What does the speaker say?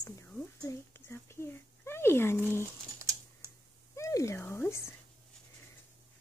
Snowflake is up here. Hi, honey. Hello.